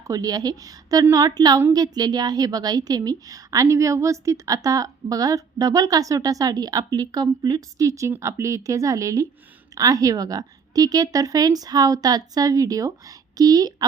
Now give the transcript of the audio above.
दाखवली आहे. तर नॉट लावून घेतलेली आहे बघा इथे मी आणि व्यवस्थित आता बघा डबल कासोटा साडी आपली कंप्लीट स्टिचिंग आपली इथे झालेली आहे बघा. ठीक आहे, तर फ्रेंड्स हा होता आजचा व्हिडिओ की.